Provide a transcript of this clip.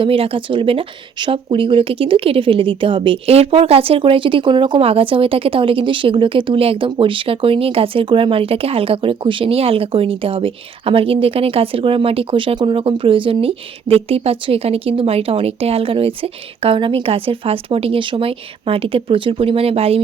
একদমই রাখা চলবে না, সব কুড়িগুলোকে কিন্তু কেটে ফেলে দিতে হবে। এরপর গাছের গোড়ায় যদি কোনো রকম আগাছা হয়ে থাকে তাহলে কিন্তু সেগুলোকে তুলে একদম পরিষ্কার করে নিয়ে গাছের গোড়ার মাটিটাকে হালকা করে খুশে নিয়ে আলগা করে নিতে হবে। আমার কিন্তু এখানে গাছের গোড়ার মাটি খোসার কোনো রকম প্রয়োজন নেই। দেখতেই পাচ্ছ এখানে কিন্তু মাটিটা অনেকটাই আলগা রয়েছে, কারণ আমি গাছের ফার্স্ট পটিংয়ের সময় মাটিতে প্রচুর পরিমাণে বালি।